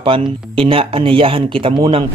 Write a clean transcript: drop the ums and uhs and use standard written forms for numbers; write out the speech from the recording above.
Inaanyayahan kita munang.